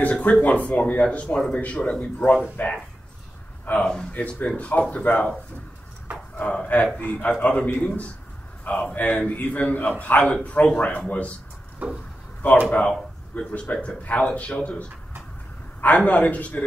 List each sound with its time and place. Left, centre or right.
0.0 s speech: left
6.4 s speech: centre
11.8 s a sound: centre
12.4 s speech: centre